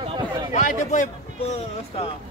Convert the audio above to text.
Haide băi, bă, ăsta.